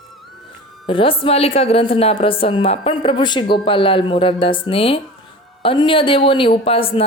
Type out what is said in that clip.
રસમાલિકા ગ્રંથના પ્રસંગમાં પણ પ્રભુ શ્રી ગોપાલલાલ મોરારદાસને અન્ય દેવોની ઉપાસના.